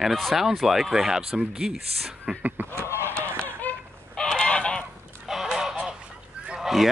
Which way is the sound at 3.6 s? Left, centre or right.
Left.